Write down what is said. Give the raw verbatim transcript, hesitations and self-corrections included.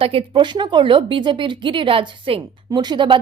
তাকে প্রশ্ন করল বিজেপির গিরিরাজ সিং। মুর্শিদাবাদ।